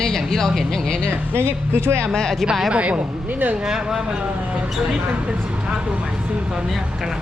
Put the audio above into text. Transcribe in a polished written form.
เนี่ยอย่างที่เราเห็นอย่างเงี้ยเนี่ย นี่คือช่วยเอามาอธิบายให้พวกผม นิดนึงฮะว่ามัน ตัวนี้เป็นสินค้าตัวใหม่ ซึ่งตอนเนี้ยกำลัง